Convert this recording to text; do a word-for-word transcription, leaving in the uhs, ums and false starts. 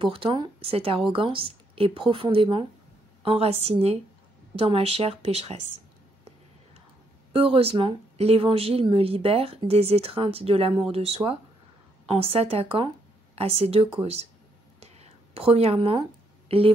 Pourtant, cette arrogance est profondément enracinée dans ma chair pécheresse. Heureusement, l'Évangile me libère des étreintes de l'amour de soi en s'attaquant à ces deux causes. Premièrement,